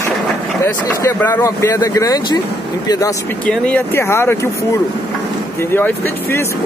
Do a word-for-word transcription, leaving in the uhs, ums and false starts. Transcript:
Parece que eles quebraram uma pedra grande em pedaços pequenos e aterraram aqui o furo. Entendeu? Aí fica difícil, pô.